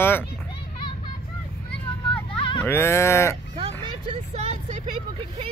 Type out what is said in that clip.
Yeah. Come move to the side so people can keep.